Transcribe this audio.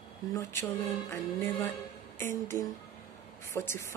nurturing, and never ending fortifying.